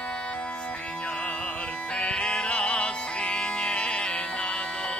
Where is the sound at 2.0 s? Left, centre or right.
Left.